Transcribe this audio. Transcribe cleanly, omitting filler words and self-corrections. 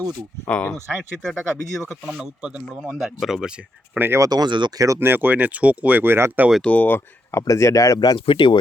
હતું એનું 60-70% બીજી વખત પણ અમને ઉત્પાદન મળવાનો અંદાજ છે. બરોબર છે. પણ એવા તો શું છે, જો ખેડૂતને કોઈને છોક હોય, કોઈ રાખતા હોય, તો આપણે જે ડાળ બ્રાન્ચ ફૂટી હોય.